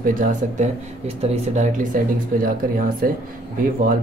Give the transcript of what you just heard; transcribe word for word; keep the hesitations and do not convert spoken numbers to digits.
पे जा सकते हैं। इस तरीके से डायरेक्टली सेटिंग्स पे जाकर यहाँ से भी वॉल।